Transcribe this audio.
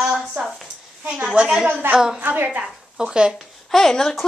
So, hang on. I gotta go to the bathroom. I'll be right back. Okay. Hey, another clue.